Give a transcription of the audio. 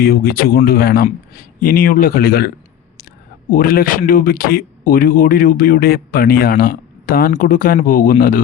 ഉപയോഗിച്ചുകൊണ്ട് വേണം ഇനിയുള്ള കളികൾ. 1 ലക്ഷം രൂപയ്ക്ക് 1 കോടി രൂപയുടെ പണിയാണ് താൻ കൊടുക്കാൻ പോകുന്നത്.